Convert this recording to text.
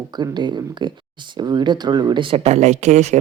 ഉണ്ട്. നമുക്ക് വീഡിയോ എത്ര ഉള്ളൂ. വീഡിയോ ഇഷ്ടപ്പെട്ടാൽ ലൈക്ക് ചെയ്യുക, ഷെയർ.